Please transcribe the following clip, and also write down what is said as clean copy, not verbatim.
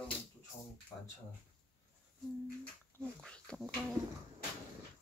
또 정이 많잖아. 뭐 그러던가요.